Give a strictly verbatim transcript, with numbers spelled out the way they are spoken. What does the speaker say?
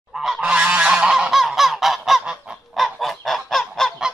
(no speech)